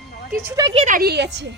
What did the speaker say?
কিছুটা গিয়ে দাঁড়িয়ে গেছে।